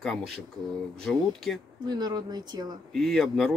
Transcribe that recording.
Камушек в желудке. Ну и инородное тело. И обнаружили.